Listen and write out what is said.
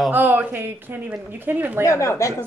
Oh, okay. You can't even lay on it. No, that goes.